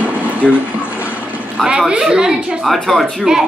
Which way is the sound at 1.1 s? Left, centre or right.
Right.